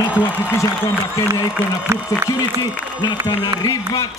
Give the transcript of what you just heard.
Tuhakikisha kwamba Kenya iko na food security na Tana River.